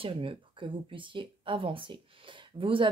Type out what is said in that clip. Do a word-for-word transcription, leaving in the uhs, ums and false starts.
Mieux, pour que vous puissiez avancer. Vous avez